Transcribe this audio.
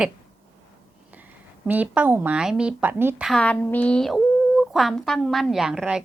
ร็จ มีเป้าหมายมีปณิธานมีความตั้งมั่นอย่างไร